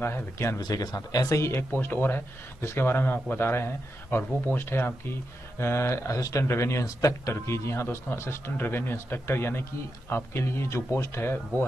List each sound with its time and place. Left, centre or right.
0.0 s speech: left
0.6 s speech: left